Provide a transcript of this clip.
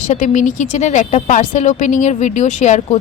সাথে মিনি কিচেনের একটা পার্সেল ওপেনিংয়ের ভিডিও শেয়ার করছি।